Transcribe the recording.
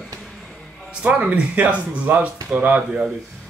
Stvarno mi nije jasno zašto to radi, ali.